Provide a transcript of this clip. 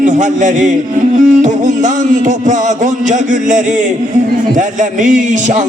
Halleri, tohumdan toprağa gonca gülleri derlemiş.